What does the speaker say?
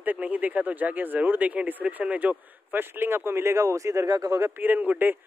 तक नहीं देखा तो जाके ज़रूर देखें। डिस्क्रिप्शन में जो फर्स्ट लिंक आपको मिलेगा वो उसी दरगाह का होगा, पीरन गुड्डे।